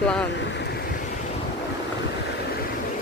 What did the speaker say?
Plan.